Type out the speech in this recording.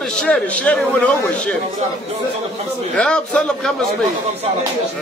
الشاري وين هو الشاري؟ يا بصل ب 500.